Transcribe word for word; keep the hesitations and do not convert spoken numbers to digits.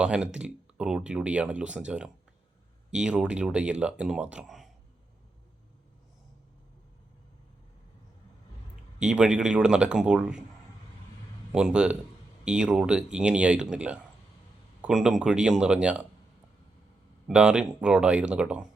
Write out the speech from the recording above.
വാഹനത്തിൽ റോഡിലൂടെയാണല്ലോ സഞ്ചാരം, ഈ റോഡിലൂടെയല്ല എന്ന് മാത്രം. ഈ വഴികളിലൂടെ നടക്കുമ്പോൾ മുൻപ് ഈ റോഡ് ഇങ്ങനെയായിരുന്നില്ല. കുണ്ടും കുഴിയും നിറഞ്ഞ ടാറിങ് റോഡായിരുന്നു കേട്ടോ.